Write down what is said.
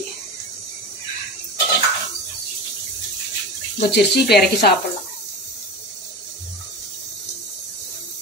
கொச்சிருச்சு. இப்போ இறக்கி சாப்பிட்லாம்.